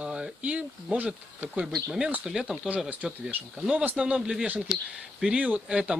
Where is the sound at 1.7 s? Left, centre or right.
Centre.